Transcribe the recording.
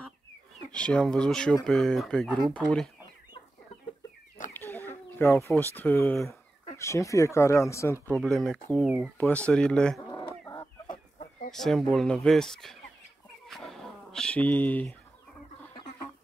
Și am văzut și eu pe grupuri că au fost și în fiecare an sunt probleme cu păsările, se îmbolnăvesc și